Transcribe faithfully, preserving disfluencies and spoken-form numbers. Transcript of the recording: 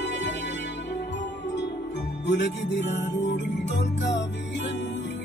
ഉലകിതിലാരോടും തോൽക്കാ വീരൻ.